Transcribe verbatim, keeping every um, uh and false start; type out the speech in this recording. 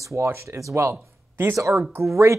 Watched as well. These are great.